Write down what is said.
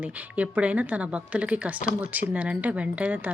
ఎప్పుడైనా తన భక్తులకి కష్టం వచ్చిందనంటే వెంటనే.